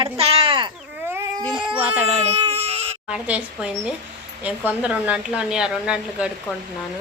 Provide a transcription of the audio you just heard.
దింపిపోతాడు. మడతేసిపోయింది. నేను కొంత 2 అంట్లు అన్ని ఆ 2 అంట్లు కడుక్కుంటున్నాను.